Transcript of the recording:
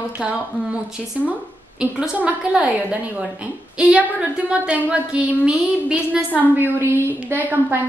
Ha gustado muchísimo, incluso más que la de Giordani Gold, ¿eh? Y ya por último tengo aquí mi Business and Beauty de Campaign.